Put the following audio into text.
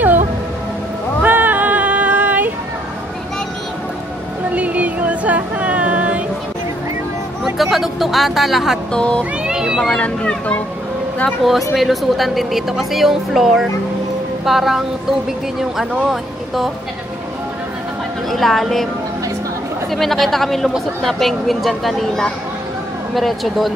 Hi! Naliligo siya. Hi! Magkakadugtong ata lahat to, yung mga nandito. Tapos, may lusutan din dito kasi yung floor, parang tubig din yung ano, ito, yung ilalim. Kasi may nakita kami lumusot na penguin dyan kanina. Dumiretso doon.